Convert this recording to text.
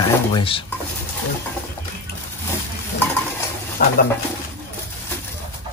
Wis. Santen.